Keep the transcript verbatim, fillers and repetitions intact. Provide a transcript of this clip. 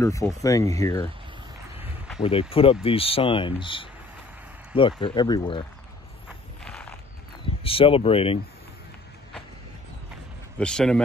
Wonderful thing here where they put up these signs. Look, they're everywhere. Celebrating the cinematic.